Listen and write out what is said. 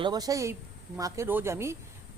ভালোবাসায় এই মাকে রোজ আমি।